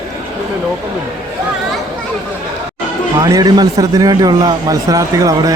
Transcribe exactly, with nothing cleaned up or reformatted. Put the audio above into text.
ആണിയടി മത്സരത്തിന് വേണ്ടിയുള്ള മത്സരാർത്ഥികൾ അവിടെ.